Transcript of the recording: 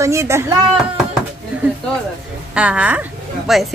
Doñita. Entre todas. Ajá, pues sí.